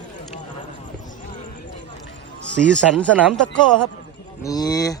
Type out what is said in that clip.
สีสันสนามตะกร้อครับ มี